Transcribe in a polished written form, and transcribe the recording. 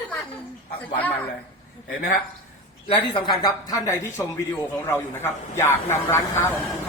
มันสุดยอด หวานมันเลย เห็นไหมฮะ และที่สำคัญครับท่านใดที่ชมวิดีโอของเราอยู่นะครับ อยากนำร้านค้าของคุณ